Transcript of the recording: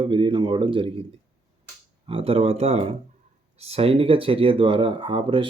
విలీనం అవ్వడం జరిగింది. ఆ తర్వాత సైనిక చర్య ద్వారా ఆపరేషన్.